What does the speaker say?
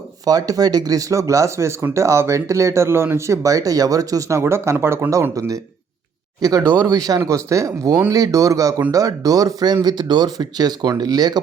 45 డిగ్రీస్లో glass వేసుకుంటే ఆ వెంటిలేటర్లో నుంచి బయట ఎవరు చూసినా కూడా కనపడకుండా ఉంటుంది. ఇక డోర్ విషయానికి వస్తే ఓన్లీ డోర్ కాకుండా door frame with door fit చేసుకోండి. లేక.